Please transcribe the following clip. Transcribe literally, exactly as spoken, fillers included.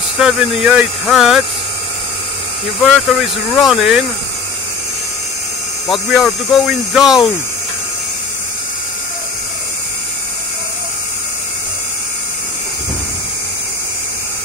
seventy-eight hertz. Inverter is running, but we are going down.